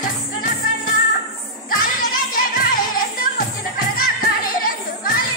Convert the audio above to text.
ಕಾಲಿನ ಗೆಜ್ಜೆ ಕಾಳಿರೆಂದು ಮುತ್ತಿನ ಕಡಗ ಕಾಣಿರೆಂದು.